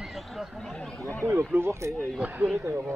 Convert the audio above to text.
Marco, il va pleuvoir, il va pleurer quand il va voir.